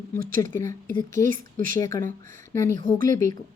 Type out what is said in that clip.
ಮುಚ್ಚಿಡ್ತೀನ? ಇದು ಕೇಸ್ ವಿಷಯ ಕಣೋ, ನಾನೀಗ ಹೋಗಲೇಬೇಕು.